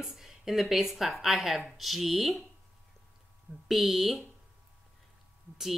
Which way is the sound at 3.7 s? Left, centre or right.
Centre.